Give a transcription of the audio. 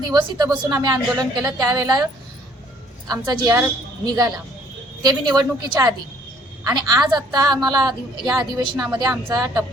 दिवस इथं बसून आम्ही आंदोलन केलं, त्यावेळेला आमचा GR निघाला, ते बी निवडणुकीच्या आधी. आणि आज आत्ता आम्हाला या अधिवेशनामध्ये आमचा.